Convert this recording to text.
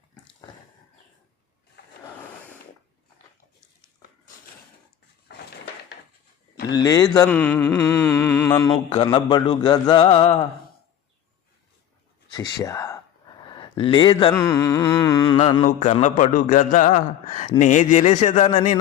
లేదన్నను కనబడు గదా శిష్య, లేదన్నను కనపడు గదా, నే తెలిసెదనని.